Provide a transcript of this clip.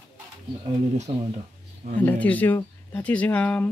Lady Samantha. And that is your.